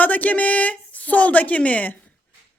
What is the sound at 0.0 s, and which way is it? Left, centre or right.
A woman's voice, left.